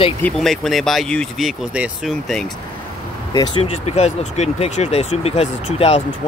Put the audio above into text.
People make when they buy used vehicles, they assume things. They assume just because it looks good in pictures, they assume because it's 2020.